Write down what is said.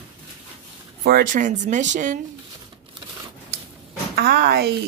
For a transmission, I